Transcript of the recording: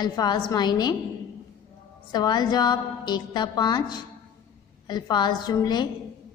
अल्फाज मायने, सवाल जवाब 1 ता 5, अल्फाज जुमले।